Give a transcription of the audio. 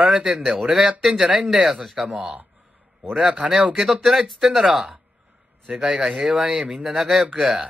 られてんだよ。俺がやってんじゃないんだよ、しかも。俺は金を受け取ってないっつってんだろ。世界が平和にみんな仲良く。